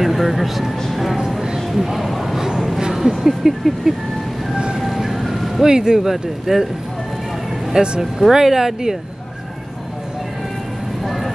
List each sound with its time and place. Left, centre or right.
0.0 s a man's voice: centre
1.7 s a sound: centre
2.8 s speech: centre
4.8 s music: centre
5.7 s speech: centre
5.9 s speech: centre
7.7 s speech: right
8.0 s speech: centre
11.1 s vehicle: centre